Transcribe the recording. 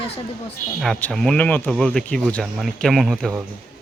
শাদী বসতাম। আচ্ছা, মনের মতো বলতে কি বোঝান, মানে কেমন হতে হবে?